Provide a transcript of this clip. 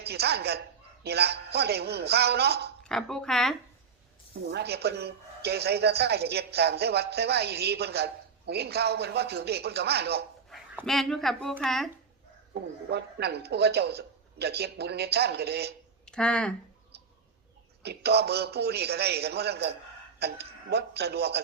สิทานกันนี่ล่ะพอได้ฮู้ข่าวเนาะ ค่ะปู่คะ นะที่เพิ่นใจใส่ศรัทธาอยากเฮ็ดสร้างใส่วัดใส่วาอีหลีเพิ่นก็เห็นข่าวเพิ่นว่าถือเลขเพิ่นก็มาดอก แม่นอยู่ค่ะปู่คะ ว่านั่นผู้เขาเจ้าอยากเฮ็ดบุญเฮ็ดทานก็เลย ค่ะ ติดต่อเบอร์ปู่นี่ก็ได้ คันบ่ซั่นก็ คันบ่สะดวกก็